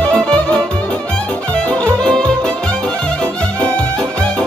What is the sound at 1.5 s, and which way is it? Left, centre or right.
Music, centre.